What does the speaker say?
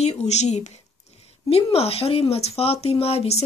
أجيب. مما حرمت فاطمة.